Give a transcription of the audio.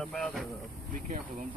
Up out there though. Be careful, don't.